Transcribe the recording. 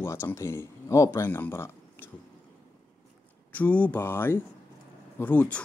A chang thei ni. O prime number a 2 by root.